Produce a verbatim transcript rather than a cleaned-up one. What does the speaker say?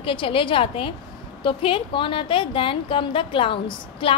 के चले जाते हैं, तो फिर कौन आता है? Then come the clowns. Clown.